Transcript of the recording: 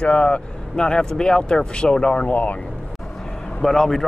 not have to be out there for so darn long. But I'll be